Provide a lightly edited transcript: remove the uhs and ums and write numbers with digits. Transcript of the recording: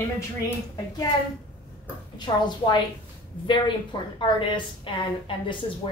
Imagery, again, Charles White, very important artist, and this is where